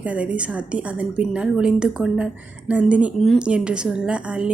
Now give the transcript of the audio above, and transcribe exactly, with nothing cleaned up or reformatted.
கதவை சாத்தி அதன் பின்னால் ஒளிந்து கொண்டான். நந்தினி ம் என்று சொல்ல அல்லி.